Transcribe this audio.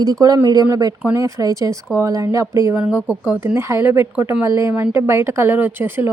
ఇది కూడా మీడియంలో పెట్టుకొని ఫ్రై చేసుకోవాలండి. అప్పుడు ఈవెన్గా కుక్ అవుతుంది. హైలో పెట్టుకోవటం వల్ల ఏమంటే బయట కలర్ వచ్చేసి.